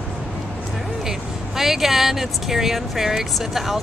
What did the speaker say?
All right. Hi again, it's Carrie Ann Frerichs with the